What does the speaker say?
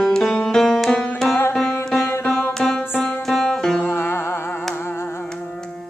Every little once in a while.